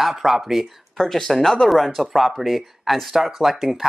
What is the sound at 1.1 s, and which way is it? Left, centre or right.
Speech, centre.